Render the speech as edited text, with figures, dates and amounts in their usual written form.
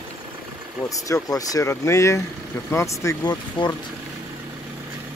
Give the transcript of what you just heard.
Вот стекла все родные. 15-й год, Ford.